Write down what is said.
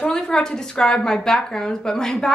Totally forgot to describe my backgrounds, but my